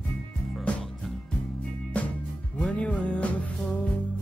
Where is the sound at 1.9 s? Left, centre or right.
Left.